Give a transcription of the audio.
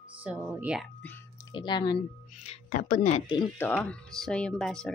So, yeah. Kailangan tapon natin to. So, yung baso.